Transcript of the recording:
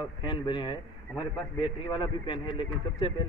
Fan बने हैं। हमारे पास बैटरी वाला भी फैन है, लेकिन सबसे पहले।